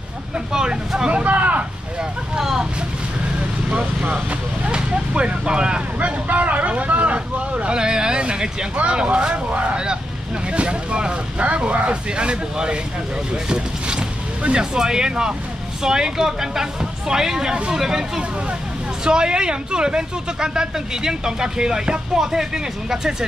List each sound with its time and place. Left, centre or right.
0.5 s speech: centre
1.1 s speech: right
3.7 s speech: right
4.6 s a sound: right
5.9 s vehicle: right
9.3 s speech: right
13.5 s a sound: right
14.6 s speech: centre